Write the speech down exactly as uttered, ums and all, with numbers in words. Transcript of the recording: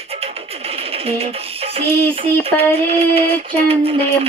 शीशी पर चंद्रमा।